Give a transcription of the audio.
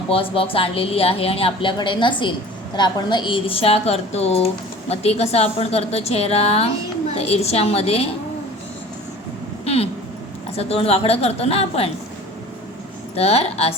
Pause box आणलेली आहे आणि आपल्याकडे नसेल तर आपण मग ईर्ष्या करतो. मग ते कसं आपण करतो चेहरा? तर ईर्ष्यामध्ये असं तोंड वाकडं करतो ना आपण. तर.